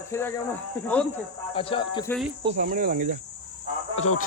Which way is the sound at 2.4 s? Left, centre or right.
Right.